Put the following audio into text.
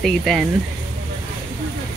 Season.